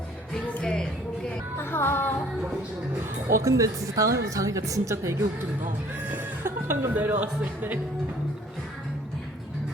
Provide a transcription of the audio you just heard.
미국에 하하. 근데 진짜 당연히 자기가 진짜 되게 웃긴다. 방금 내려왔을 때.